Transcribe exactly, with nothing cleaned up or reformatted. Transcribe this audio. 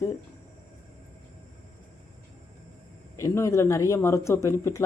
இன்னும் இதில் நிறைய மருத்துவ பெனிஃபிட்லாம்.